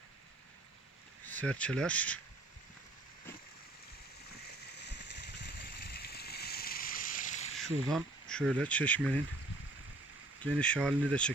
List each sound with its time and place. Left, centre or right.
1.3 s speech: centre
4.9 s a sound: left
7.5 s speech: centre
10.4 s speech: centre